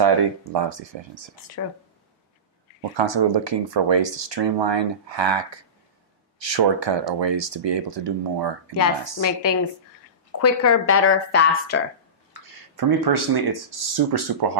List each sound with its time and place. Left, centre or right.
0.0 s speech: right
1.6 s speech: left
3.0 s speech: right
9.2 s speech: left
12.7 s speech: right